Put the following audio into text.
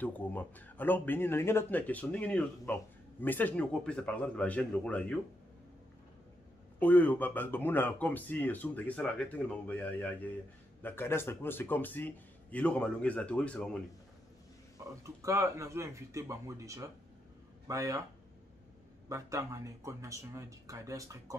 Tokoma. Alors Beni, nalingi natuna question ndenge nini, bon, message nini okopesa par exemple bajeune lokola yo oyo bamonaka comme si soki moto akesalaka etengela makambo na cadastre kuna, c'est comme si eloko ya malongo eza te? Oyebisa bango nini? En tout cas, nazo invité bango déjà baya batanga na École nationale du cadastre.